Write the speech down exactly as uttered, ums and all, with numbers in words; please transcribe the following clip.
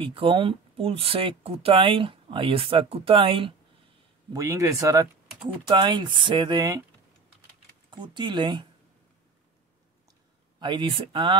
Icon Pulse Qtile, ahí está Qtile. Voy a ingresar a Qtile C D Qtile. Ahí dice, ah,